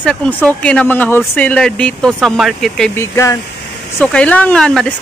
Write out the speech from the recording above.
Sa kung suki ng mga wholesaler dito sa market, kaibigan. So kailangan.